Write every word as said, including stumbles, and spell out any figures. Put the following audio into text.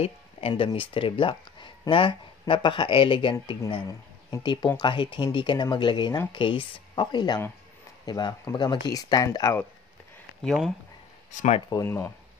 And the mystery black na napaka-elegant tignan. Yung tipong kahit hindi ka na maglagay ng case, okay lang. Diba? Kumbaga mag-i-stand out yung smartphone mo.